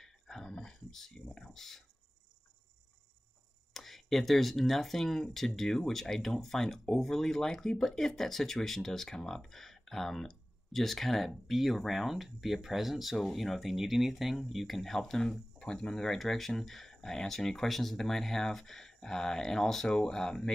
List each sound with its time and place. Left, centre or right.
0.0 s a sound: centre
1.4 s speech: centre
3.7 s speech: centre; by 15.9 s left
15.9 s speech: centre